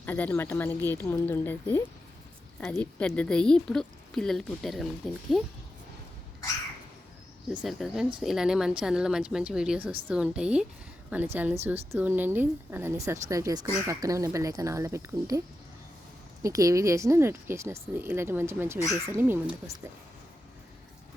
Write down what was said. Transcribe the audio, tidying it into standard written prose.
అదనమాట మన గేట్ ముందు ఉండేది. అది పెద్దదయ్యి ఇప్పుడు పిల్లలు పుట్టారు కనుక దీనికి. చూసారు కదా ఫ్రెండ్స్, ఇలానే మన ఛానల్లో మంచి మంచి వీడియోస్ వస్తూ ఉంటాయి. మన ఛానల్ చూస్తూ ఉండండి. అలానే సబ్స్క్రైబ్ చేసుకుని పక్కనే ఉన్న బెల్ ఐకాన్ ఆన్లో పెట్టుకుంటే మీకు ఏ వీడియో చేసినా నోటిఫికేషన్ వస్తుంది. ఇలాంటి మంచి మంచి వీడియోస్ అన్నీ మీ ముందుకు వస్తాయి.